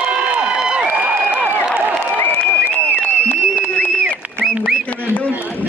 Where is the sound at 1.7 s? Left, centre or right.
Right.